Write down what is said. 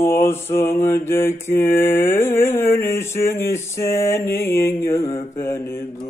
Olsun dökülsün senin öpen.